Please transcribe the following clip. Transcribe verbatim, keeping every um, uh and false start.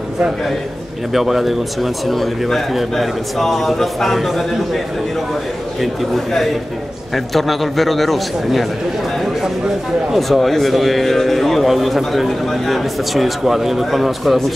E ne abbiamo pagato le conseguenze noi nelle prime partite, magari pensavamo di poter fare venti punti per partita. È tornato il vero De Rossi, Daniele? Non lo so, io credo che io valuto sempre le prestazioni di squadra, credo che quando una squadra funziona